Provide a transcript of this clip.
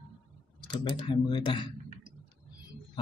Tôi bet 20 ta.